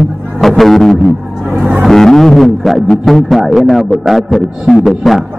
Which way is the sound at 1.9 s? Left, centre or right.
Centre.